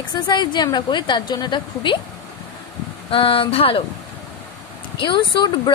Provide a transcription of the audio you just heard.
Exercise যে আমরা করি, তার জন্য এটা খুবই ভালো। You should.